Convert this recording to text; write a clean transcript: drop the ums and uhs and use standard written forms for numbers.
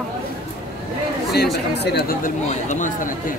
2 ب50 ضد المويه، ضمان سنتين.